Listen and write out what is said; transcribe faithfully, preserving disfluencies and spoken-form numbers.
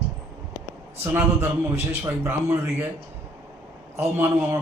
ಸನಾತನ ಧರ್ಮ, ವಿಶೇಷವಾಗಿ ಬ್ರಾಹ್ಮಣರಿಗೆ ಅವಮಾನ.